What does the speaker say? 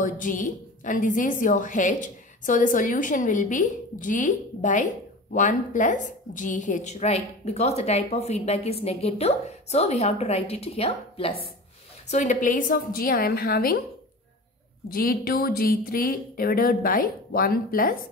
G and this is your H. So the solution will be G by 1 plus GH, right? Because the type of feedback is negative, so we have to write it here plus. So in the place of G, I am having G2 G3 divided by 1 plus.